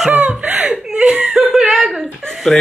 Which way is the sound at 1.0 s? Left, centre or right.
Right.